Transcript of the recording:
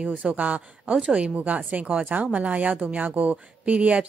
ဟုဆိုကာ အုပ်ချုပ်ရေးမှူးက စိန်ခေါ်ကြောင်း မလာရောက်သူများကို PDF